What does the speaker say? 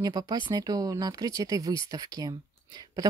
Мне попасть на открытие этой выставки. Потому